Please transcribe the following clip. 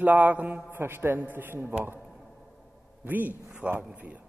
Klaren, verständlichen Worten. Wie, fragen wir.